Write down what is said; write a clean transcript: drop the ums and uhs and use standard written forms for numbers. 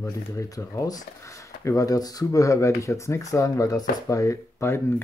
Wir die Geräte raus. Über das Zubehör werde ich jetzt nichts sagen, weil das ist bei beiden